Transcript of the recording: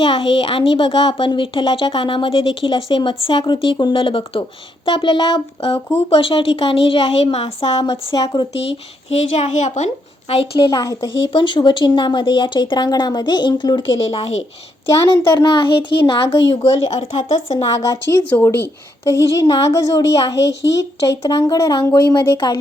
आहे. आणि बघा, आपण विठ्ठलाच्या कानामध्ये देखील असे मत्स्याकृती कुंडल बघतो. तर आपल्याला खूप अशा ठिकाणी जे आहे मासा, मत्स्याकृती हे जे आहे आपण ऐकलेलं आहे. तर हे पण शुभचिन्हामध्ये या चैत्रांगणामध्ये इन्क्लूड केलेलं आहे. त्यानंतर ना आहेत ही नागयुगल, अर्थातच नागाची जोडी. तर ही जी नागजोडी आहे ही चैत्रांगण रांगोळीमध्ये काढली.